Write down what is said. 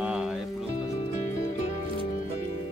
ఎప్పుడు.